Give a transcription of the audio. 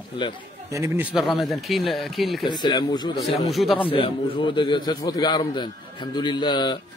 الله يرحمه. يعني بالنسبة لرمضان كاين السلعة موجودة. السلعة موجودة رمضان. السلعة موجودة تتفوت كاع رمضان الحمد لله.